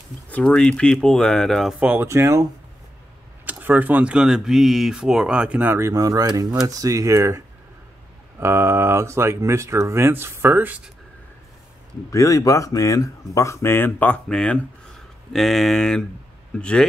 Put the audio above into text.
Three people that follow the channel. First one's going to be for, oh, I cannot read my own writing. Let's see here. Looks like Mr. Vince first, Billy Bachman, and J.